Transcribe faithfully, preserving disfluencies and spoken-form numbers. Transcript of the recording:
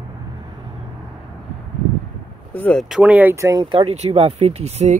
This is a twenty eighteen thirty-two by fifty-six.